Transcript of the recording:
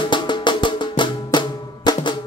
(no speech)